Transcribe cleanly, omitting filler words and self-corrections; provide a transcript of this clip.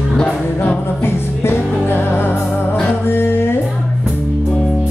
Write it on a piece of paper now, honey.